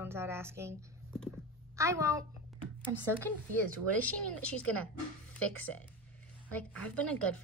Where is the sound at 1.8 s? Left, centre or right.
Centre.